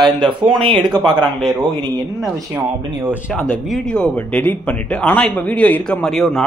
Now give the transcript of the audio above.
இந்த ஃபோனையே எடுக்க பார்க்குறாங்களே ரோஹிணி, என்ன விஷயம் அப்படின்னு யோசிச்சு அந்த வீடியோவை டெலீட் பண்ணிட்டு, ஆனால் இப்போ வீடியோ இருக்க மாதிரியே ஒரு